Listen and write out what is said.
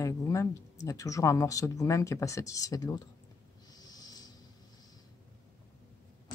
Avec vous-même. Il y a toujours un morceau de vous-même qui n'est pas satisfait de l'autre.